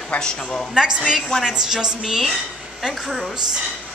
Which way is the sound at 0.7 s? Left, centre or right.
Centre.